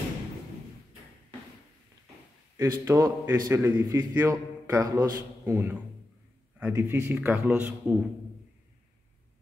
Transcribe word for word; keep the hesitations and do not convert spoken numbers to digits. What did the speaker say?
Esto es el edificio Carlos primero. Edifici Carlos u.